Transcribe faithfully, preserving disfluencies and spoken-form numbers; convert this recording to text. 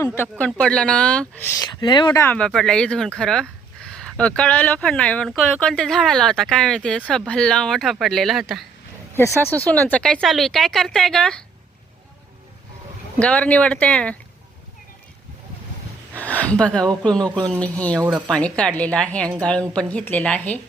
टपकन पडला ना, लय मोठा आंबा पडला इथून. खरं अ, कळालं पण नाही, पण को कोणत्या झाडाला होता काय माहिती, असं भल्ला मोठा पडलेला होता. हे सासू सुनांचं काय चालू आहे? काय करताय ग? गवार निवडते. बघा, उकळून उकळून मी हे एवढं पाणी काढलेलं आहे आणि गाळून पण घेतलेलं आहे.